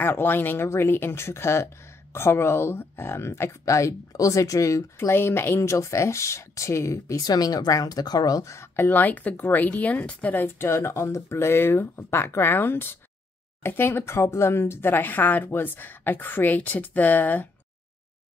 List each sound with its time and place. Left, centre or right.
0.0 s a woman's voice: left
4.9 s a woman's voice: left
5.6 s speech: left
7.2 s speech: left
8.7 s a woman's voice: left